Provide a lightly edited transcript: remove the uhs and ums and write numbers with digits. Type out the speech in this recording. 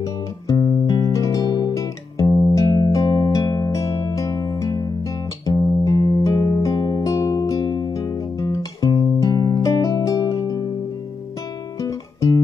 (no speech)